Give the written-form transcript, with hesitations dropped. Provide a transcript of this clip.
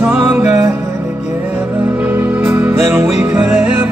Stronger here together than we could ever.